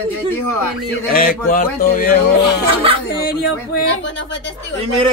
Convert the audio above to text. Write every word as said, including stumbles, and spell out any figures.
Dijo, así de El cuarto viejo. ¿En serio, pues? Ah, pues no fue testigo. Y mire.